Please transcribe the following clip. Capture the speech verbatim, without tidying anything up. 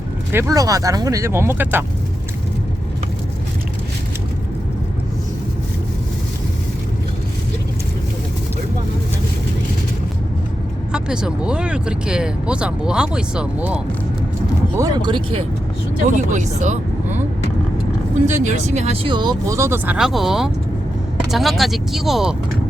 배불러가 다른 건 이제 못 먹겠다. 이렇게 얼마나 하는지 모르겠네. 앞에서 뭘 그렇게 보자 뭐 하고 있어 뭐 뭘 그렇게 먹이고 있어? 응? 운전 열심히 하시오. 보조도 잘하고 장갑까지 끼고.